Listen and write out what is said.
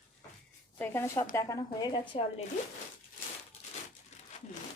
তো এখানে সব দেখানো হয়ে গেছে অলরেডি।